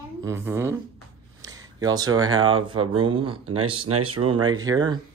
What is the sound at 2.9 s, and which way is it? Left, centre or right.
Speech, centre.